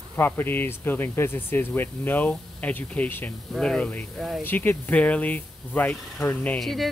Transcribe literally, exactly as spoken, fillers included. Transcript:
Properties, building businesses with no education, Right, literally. Right. She could barely write her name. She did.